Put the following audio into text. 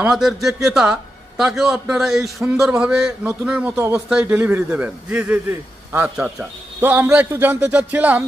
আমাদের যে ক্রেতা তাকেও আপনারা এই সুন্দরভাবে নতুনের মতো অবস্থায় ডেলিভারি দেবেন। জি জি জি। আচ্ছা আচ্ছা, তো আমরা একটু জানতে চাচ্ছিলাম।